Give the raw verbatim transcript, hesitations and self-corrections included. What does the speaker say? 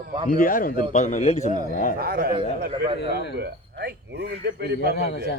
இங்க யார் வந்து லேடிஸ் வந்தாங்களா? முழுவதே பெரிய பாம்பு.